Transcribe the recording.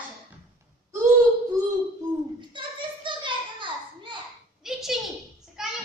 Тук-тук-тук. Хто це стукає до нас? Не. Відчиніть, це.